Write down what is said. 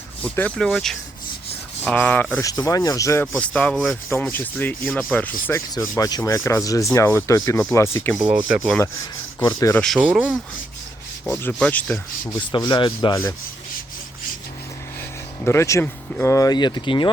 Утеплювач. А рештування вже поставили в тому числі і на першу секцію. От бачимо, якраз вже зняли той пінопласт, яким була утеплена квартира шоурум. Отже, бачите, виставляють далі. До речі, є такий нюанс.